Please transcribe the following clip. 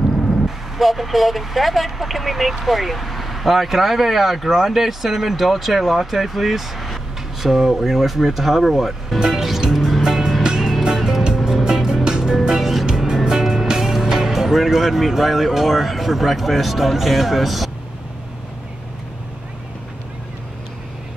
Welcome to Logan Starbucks. What can we make for you? All right, can I have a grande cinnamon dolce latte, please? So, we're gonna wait for me at the hub or what? We're gonna go ahead and meet Riley Orr for breakfast on campus.